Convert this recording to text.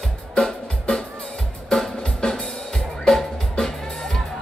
(no speech)